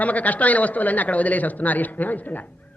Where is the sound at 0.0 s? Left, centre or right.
Left.